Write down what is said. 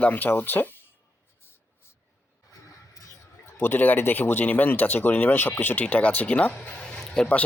দাম চা হচ্ছে। প্রতিটা গাড়ি দেখে বুঝে নেবেন, যাচাই করে নেবেন সব কিছু ঠিকঠাক আছে কিনা। এর পাশে।